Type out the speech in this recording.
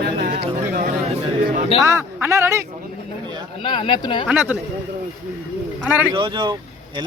అన్న రెడీ. అన్న అన్న రెడీ. ఈరోజు.